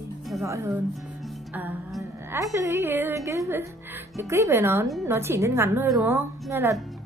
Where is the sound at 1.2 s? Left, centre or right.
Centre.